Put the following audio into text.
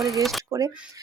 Rest করে।